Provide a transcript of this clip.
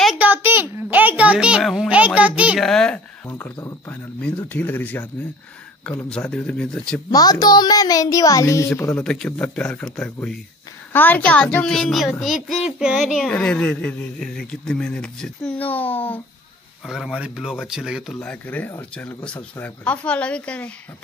1 2 3 1 2 3 1 2 3 है। फोन करता हूँ फाइनल। मेहंदी तो ठीक लग रही है इसके हाथ में। कल हम शादी हुए थे, मेहंदी अच्छे। बहुत तो मैं मेहंदी वाली। मेहंदी से पता लगता है कितना प्यार करता है कोई। और क्या जो मेहंदी होती है इतनी प्यारी है। अरे अरे अरे अरे अरे कितनी मेहंदी। नो। अगर हमारे ब्लॉग अच्छे लगे तो लाइक करें और चैनल को सब्सक्राइब करें और फॉलो भी करें।